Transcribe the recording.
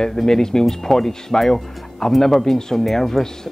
The Mary's Meals Porridge Smile. I've never been so nervous.